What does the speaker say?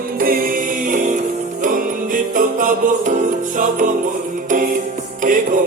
মন্দির, নন্দিত তব উৎসব মন্দির। হে গো।